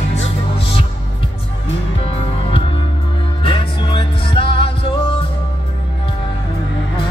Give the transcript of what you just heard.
Dancing with the stars, oh.